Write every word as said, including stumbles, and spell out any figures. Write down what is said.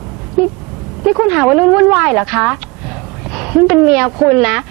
นี่นี่คุณหาว่านุ่นวุ่นวายเหรอคะ นุ่นเป็นเมียคุณนะ